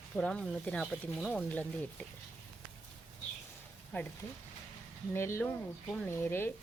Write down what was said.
புறம் 343, 1லேருந்து 8. அடுத்து நெல்லும் உப்பும் நேரே.